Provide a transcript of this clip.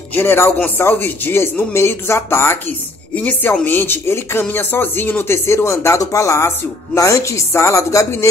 General Gonçalves Dias no meio dos ataques. Inicialmente, ele caminha sozinho no terceiro andar do palácio, na antessala do gabinete.